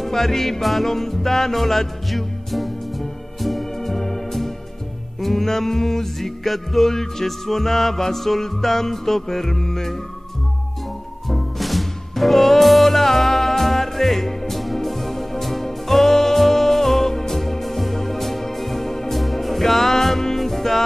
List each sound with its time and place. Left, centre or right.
0.0 s music: centre
11.2 s music: centre